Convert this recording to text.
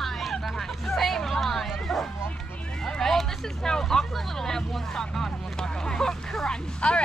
Behind. Same line. Well, this is now awkward. I have one sock on and one sock off. Crunch. All right.